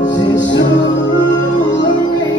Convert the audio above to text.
Jesu.